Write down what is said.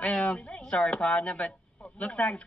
Well, sorry, partner, but looks like it's